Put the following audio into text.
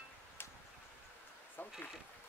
Something.